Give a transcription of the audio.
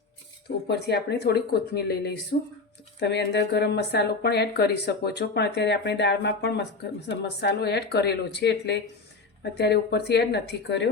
તો ઉપરથી આપણે થોડી કોથમીર લઈ લઈશું. તમે અંદર ગરમ મસાલો પણ એડ કરી શકો છો, પણ અત્યારે આપણે દાળમાં પણ મસાલો એડ કરેલો છે એટલે અત્યારે ઉપરથી એડ નથી કર્યો.